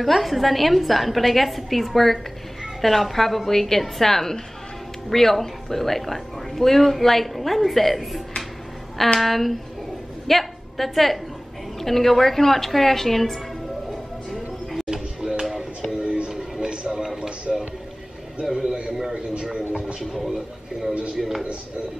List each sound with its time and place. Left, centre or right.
0.0 s a woman's voice: centre
9.2 s a woman's voice: centre
13.8 s music: centre
14.9 s music: right
16.3 s a sound: centre
16.9 s a man's voice: centre
20.2 s a woman's voice: centre